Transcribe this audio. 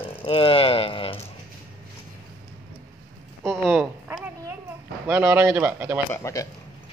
Nah. Mana dianya? Mana orangnya coba? Kacamata pakai.